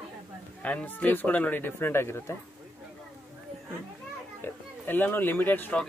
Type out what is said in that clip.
And sleeves ಕೂಡ ನೋಡಿ, different ಆಗಿರುತ್ತೆ. ಎಲ್ಲಾನು ಲಿಮಿಟೆಡ್ ಸ್ಟಾಕ್.